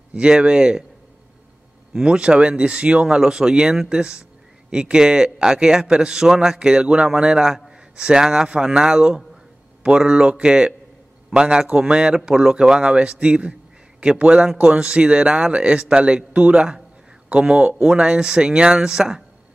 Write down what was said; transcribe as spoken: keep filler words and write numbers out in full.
Lleve mucha bendición a los oyentes y que aquellas personas que de alguna manera se han afanado por lo que van a comer, por lo que van a vestir, que puedan considerar esta lectura como una enseñanza.